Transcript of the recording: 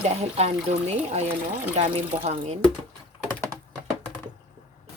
Dahil ang dumi, ayan o, ang daming buhangin.